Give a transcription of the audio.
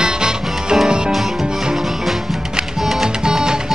(no speech)